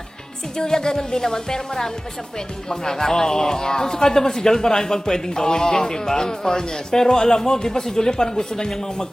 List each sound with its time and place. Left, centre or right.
0.7 s a man's voice: left